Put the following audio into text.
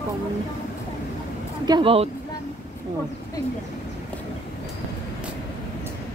क्या बहुत।